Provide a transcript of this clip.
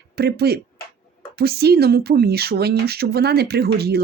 При постійному помішуванні, щоб вона не пригоріла.